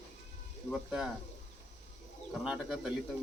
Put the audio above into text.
ಇವತ್ತ ಕರ್ನಾಟಕ ದಲಿತ.